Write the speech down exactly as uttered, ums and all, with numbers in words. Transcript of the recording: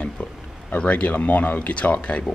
Input, a regular mono guitar cable.